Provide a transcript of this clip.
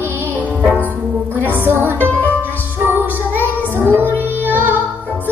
Su corazón, ayuya del surio.